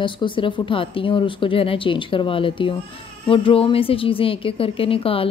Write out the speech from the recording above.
उसको सिर्फ उठाती हूँ और उसको जो है ना चेंज करवा लेती हूँ। वो ड्रॉ में से चीज़ें एक एक करके निकाल।